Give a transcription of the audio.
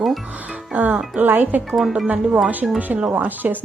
Life ఎక్కువ ఉంటుందండి washing మిషన్లో వాష్ చేసిన.